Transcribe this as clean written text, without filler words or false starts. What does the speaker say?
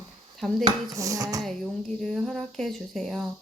담대히 전할 용기를 허락해 주세요.